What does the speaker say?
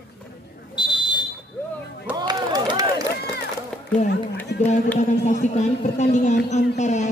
Ya, segera kita akan saksikan pertandingan antara